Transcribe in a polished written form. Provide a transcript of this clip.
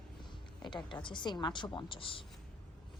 এটা একটা আছে, সেম 850।